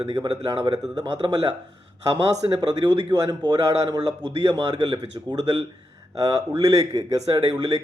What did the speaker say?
നിഗമനത്തിലാണ് അവരെത്തുന്നത്. മാത്രമല്ല, ഹമാസിനെ പ്രതിരോധിക്കുവാനും പോരാടാനുമുള്ള പുതിയ മാർഗം ലഭിച്ചു. കൂടുതൽ ഉള്ളിലേക്ക്, ഗസയുടെ ഉള്ളിലേക്ക്.